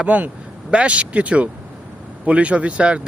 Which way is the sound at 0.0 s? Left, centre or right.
Right.